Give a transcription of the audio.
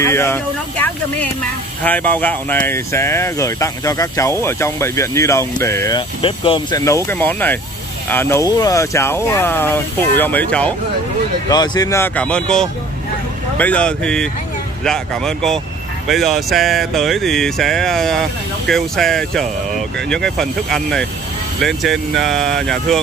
Thì vô nấu cháo cho mấy em ăn. Hai bao gạo này sẽ gửi tặng cho các cháu ở trong bệnh viện Nhi Đồng để bếp cơm sẽ nấu cái món này, nấu cháo phụ cho mấy cháu. Rồi xin cảm ơn cô. Bây giờ thì dạ cảm ơn cô. Bây giờ xe tới thì sẽ kêu xe chở những cái phần thức ăn này lên trên nhà thương.